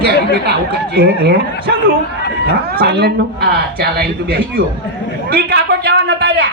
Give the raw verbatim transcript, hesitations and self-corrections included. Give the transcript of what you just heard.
બેટા, આવું કરજે. એ એ શાનું? હા, પાર્લરનું. આ ચાલ, તું બેહી ગયો. ઈ કાકો કેવા નતા રહ્યા.